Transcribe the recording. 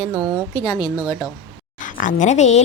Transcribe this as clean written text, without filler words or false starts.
നോക്കി ഞാൻ നിന്നു കേട്ടോ. അങ്ങനെ.